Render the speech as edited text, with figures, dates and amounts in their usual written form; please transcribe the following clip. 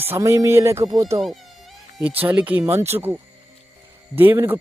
సమయం ఇయ్యలేకపోతావు. ఈ చలికి, మంచుకు దేవునికి.